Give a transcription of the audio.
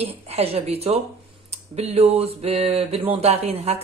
حاجة بيتو باللوز، بالموندارين. هكا.